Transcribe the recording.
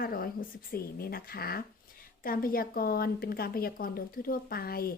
2564 นี้นะคะ การพยากรณ์เป็นการพยากรณ์ดวงทั่วๆไป